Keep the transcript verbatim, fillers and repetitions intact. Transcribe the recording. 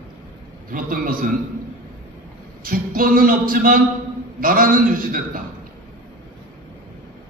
들었던 것은 주권은 없지만 나라는 유지됐다.